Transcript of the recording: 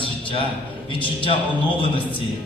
Життя, відчуття оновленості.